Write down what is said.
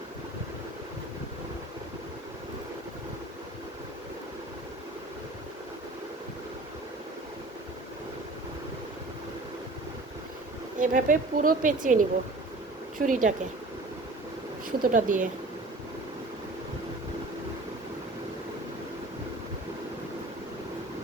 এভাবে পুরো পেঁচিয়ে নিব চুড়িটাকে সুতোটা দিয়ে।